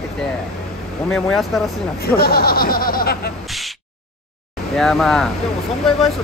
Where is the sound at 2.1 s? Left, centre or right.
Left.